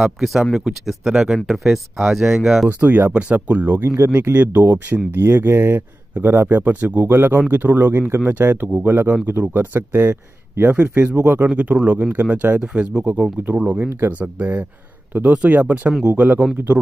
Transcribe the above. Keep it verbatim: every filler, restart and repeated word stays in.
आपके सामने कुछ इस तरह का इंटरफेस आ जाएगा। दोस्तों यहाँ पर से आपको लॉगिन करने के लिए दो ऑप्शन दिए गए हैं। अगर आप यहाँ पर से गूगल अकाउंट के थ्रू लॉगिन करना चाहे तो गूगल अकाउंट के थ्रू कर सकते हैं, या फिर फेसबुक अकाउंट के थ्रू लॉगिन करना चाहे तो फेसबुक अकाउंट के थ्रू लॉगिन कर सकते हैं। तो दोस्तों यहाँ पर से हम गूगल अकाउंट के थ्रू।